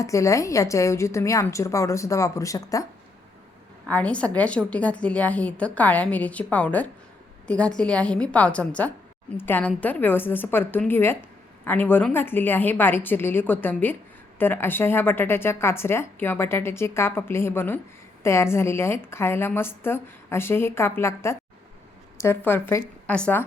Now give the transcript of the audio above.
घातलेला आहे, याच्याऐवजी तुम्ही आमचूर पावडरसुद्धा वापरू शकता. आणि सगळ्यात शेवटी घातलेली आहे इथं काळ्या मिरीची पावडर, ती घातलेली आहे मी पाव चमचा. त्यानंतर व्यवस्थित असं परतून घेऊयात आणि वरून घातलेली आहे बारीक चिरलेली कोथिंबीर. तर अशा ह्या बटाट्याच्या काचऱ्या किंवा बटाट्याचे काप आपले हे बनवून तयार झालेले आहेत. खायला मस्त असे हे काप लागतात. तर परफेक्ट असा.